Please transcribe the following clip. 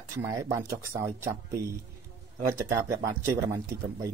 ខ្មែរបានចុះខ្សោយចាប់ពីរជ្ជកាលព្រះបាទជ័យវរ្ម័នទី8។